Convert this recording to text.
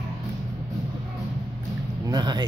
Nice.